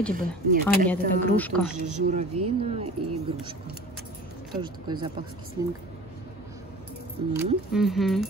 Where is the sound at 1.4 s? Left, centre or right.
Centre.